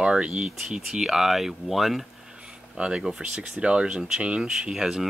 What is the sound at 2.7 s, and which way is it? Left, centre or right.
Speech, centre.